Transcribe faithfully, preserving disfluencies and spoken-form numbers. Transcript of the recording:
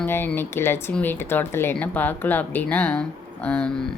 இன்றைக்கி லட்சுமி வீட்டு தோட்டத்தில் என்ன பார்க்கலாம் அப்படின்னா.